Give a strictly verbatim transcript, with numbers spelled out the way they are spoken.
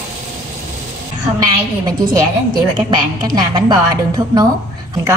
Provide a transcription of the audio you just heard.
Hôm nay thì mình chia sẻ đến anh chị và các bạn cách làm bánh bò đường thốt nốt. Mình có.